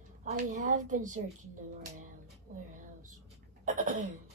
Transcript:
I have been searching the warehouse.